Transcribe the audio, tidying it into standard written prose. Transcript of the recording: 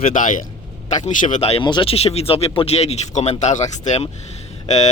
Wydaje. Tak mi się wydaje. Możecie się, widzowie, podzielić w komentarzach z tym.